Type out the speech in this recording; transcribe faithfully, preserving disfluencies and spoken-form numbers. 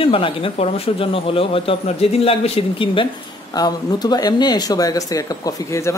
বা না কিনেন, পরামর্শের জন্য হলেও হয়তো আপনার যেদিন লাগবে সেদিন কিনবেন, নতুবা এমনি এসে ভাইয়ের কাছ থেকে এক কাপ কফি খেয়ে যাবেন।